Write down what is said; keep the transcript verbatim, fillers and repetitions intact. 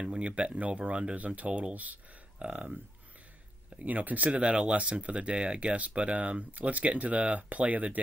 When you're betting over-unders and totals. Um, you know, consider that a lesson for the day, I guess. But um, let's get into the play of the day.